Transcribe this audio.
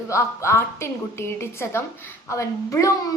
ആട്ടിൻകുട്ടി ഇടിച്ചതും അവൻ ബ്ലും.